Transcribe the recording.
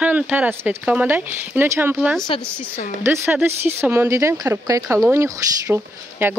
Чандта расцветка омадай. Ино чанд пуланд? 230 сомон. Диден, коробкаи калони хушрӯ.